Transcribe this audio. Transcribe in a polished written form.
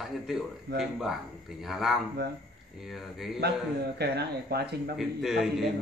Xã Nhân Tiệu, Kim Bảng, tỉnh Hà Nam. Vâng. Thì cái bác kể lại quá trình bác bị thoát vị.